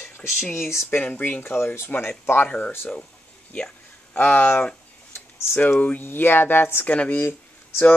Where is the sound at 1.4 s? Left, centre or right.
Left.